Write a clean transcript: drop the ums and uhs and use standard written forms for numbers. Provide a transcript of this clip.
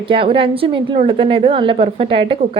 ഒരു 5 മിനിറ്റിനുള്ളിൽ തന്നെ ഇത് നല്ല പെർഫെക്റ്റ് ആയിട്ട് കുക്ക്.